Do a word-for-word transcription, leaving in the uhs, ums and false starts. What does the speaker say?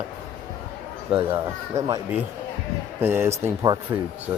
But uh, that might be. It is theme park food, so.